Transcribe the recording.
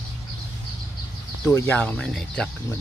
ตัวยาวไหมไหนจับขึ้นมา